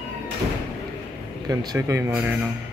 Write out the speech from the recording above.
Canseco y Moreno.